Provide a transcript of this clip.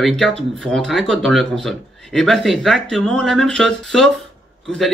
Avez une carte où il faut rentrer un code dans la console. Et ben c'est exactement la même chose, sauf que vous allez